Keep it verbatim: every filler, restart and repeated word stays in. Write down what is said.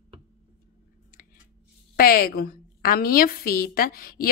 Pego a minha fita e